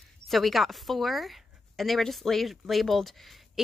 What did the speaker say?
So we got 4, and they were just labeled